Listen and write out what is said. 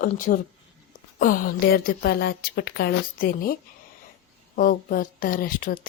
ಒಂಚೂರು ದೇವ್ರ ದೀಪ ಎಲ್ಲ ಹಚ್ಬಿಟ್ಟು ಕಳಿಸ್ತೀನಿ. ಹೋಗಿ ಬರ್ತಾರೆ ಅಷ್ಟೊತ್ತಿಗೆ.